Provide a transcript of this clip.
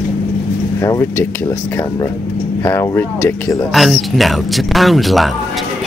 How ridiculous, camera. How ridiculous. And now to Poundland.